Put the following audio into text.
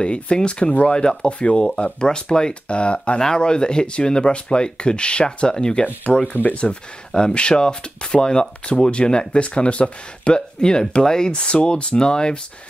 Things can ride up off your breastplate. An arrow that hits you in the breastplate could shatter and you get broken bits of shaft flying up towards your neck, this kind of stuff. But, you know, blades, swords, knives.